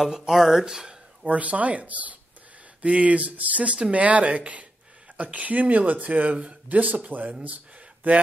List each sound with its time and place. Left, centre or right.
0.3 s speech: centre
1.2 s speech: right